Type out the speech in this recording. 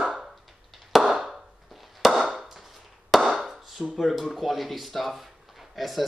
Super good quality stuff. SS.